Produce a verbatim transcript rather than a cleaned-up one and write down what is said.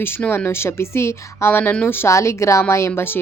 ವಿಷ್ಣುವನ್ನು ಶಪಿಸಿ ಅವನನ್ನು ಶಾಲಿಗ್ರಾಮ ಎಂಬ.